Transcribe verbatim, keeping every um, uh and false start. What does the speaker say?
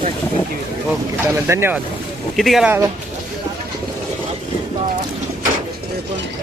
Okay, चालेल, धन्यवाद. किती गेला आता?